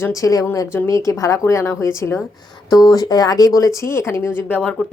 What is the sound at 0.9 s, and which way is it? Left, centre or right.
Speech, left.